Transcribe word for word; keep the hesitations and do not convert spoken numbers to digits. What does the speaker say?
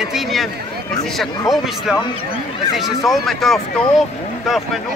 Argentinien, es ist ein komisches Land. Es ist so, man darf hier, darf man nur